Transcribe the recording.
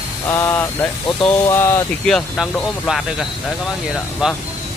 Đấy, ô tô thì kia đang đỗ một loạt đây kìa. Đấy các bác nhìn ạ. Vâng.